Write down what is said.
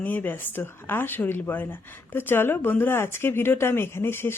নিয়ে ব্যস্ত, আর শরীর বয় না। তো চলো বন্ধুরা, আজকে ভিডিওটা আমি এখানেই শেষ।